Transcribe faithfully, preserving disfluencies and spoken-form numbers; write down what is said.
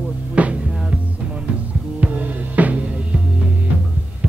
If we had someone in school, G A T.